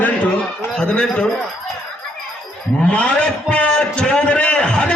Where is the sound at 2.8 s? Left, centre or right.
Centre.